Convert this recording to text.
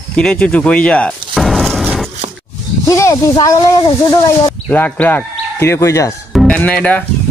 কিরে চুচু কই যা? কিরে তুই পাগল হয়ে গেছিস ছোট ভাই? রাখ রাখ, কিরে কই যাস? না এটা।